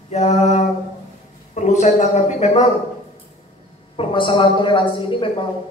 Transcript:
Yang perlu saya tanggapi memang permasalahan toleransi ini memang